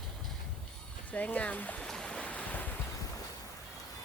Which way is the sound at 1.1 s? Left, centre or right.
Centre.